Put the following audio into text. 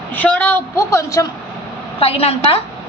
Soda ఉప్పు కొంచెం తగినంత.